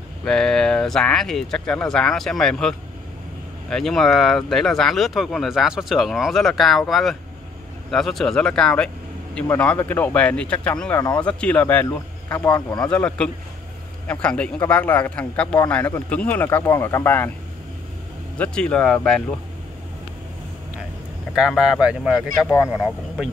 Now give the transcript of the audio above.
Về giá thì chắc chắn là giá nó sẽ mềm hơn. Đấy, nhưng mà đấy là giá lướt thôi, còn là giá xuất xưởng nó rất là cao các bác ơi. Giá xuất xưởng rất là cao đấy. Nhưng mà nói về cái độ bền thì chắc chắn là nó rất chi là bền luôn. Carbon của nó rất là cứng. Em khẳng định với các bác là thằng carbon này nó còn cứng hơn là carbon của Cam 3 này. Rất chi là bền luôn. Đấy, Cam 3 vậy nhưng mà cái carbon của nó cũng bình.